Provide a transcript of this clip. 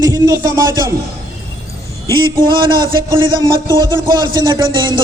హిందూ సమాజం. ఈ కుహానా సెక్యులరిజం మత్తు వదులుకోవాల్సినటువంటి హిందూ.